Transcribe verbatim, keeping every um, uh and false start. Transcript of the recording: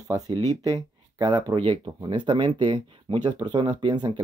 Facilite cada proyecto. Honestamente, muchas personas piensan que